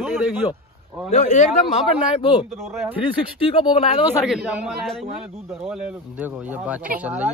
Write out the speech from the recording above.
देखियो देखो एकदम वहाँ पर ना वो 360 का वो बनाया था वो सर्किल। देखो ये बातचीत चल रही है।